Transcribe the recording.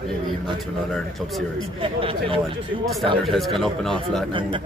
maybe even onto an All-Ireland Club Series. You know, and the standard has gone up an awful lot now.